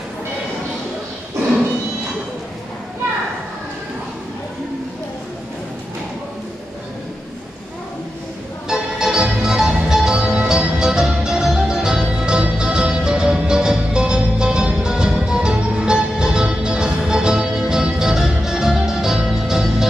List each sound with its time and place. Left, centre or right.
8.6 s music: centre